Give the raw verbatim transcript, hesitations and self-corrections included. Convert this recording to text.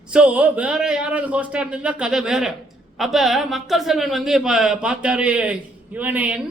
So வேற யாராவது ஹோஸ்டாக இருந்திருந்தா கதை வேற. அப்போ மக்கள் செல்வன் வந்து ப- பார்த்தாரு, இவனை என்ன.